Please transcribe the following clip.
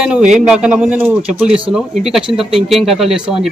నువ్వు ఏం రాకన్నా ముందే నువ్వు చెప్పులు తీస్తున్నావు, ఇంటికి వచ్చిన తర్వాత ఇంకేం కథలు చేస్తావు అని.